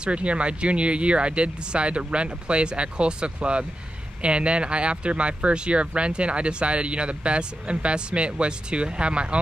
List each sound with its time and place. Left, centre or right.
0.0 s speech: right